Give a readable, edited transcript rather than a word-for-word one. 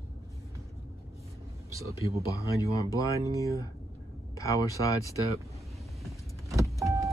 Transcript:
So the people behind you aren't blinding you. Power side step.